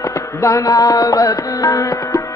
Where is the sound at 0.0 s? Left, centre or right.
Left.